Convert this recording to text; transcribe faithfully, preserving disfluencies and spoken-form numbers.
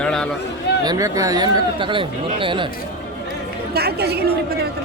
ಹಾಲು ಏನು ಬೇಕು, ಏನು ಬೇಕು ತಗೊಳ್ಳಿ. ಮೂರ್ತ ಏನು? ಕಾಲು ಕೆಜಿಗೆ ನೂರ ಇಪ್ಪತ್ತು.